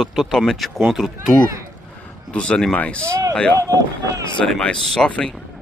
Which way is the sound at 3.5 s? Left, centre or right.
Right.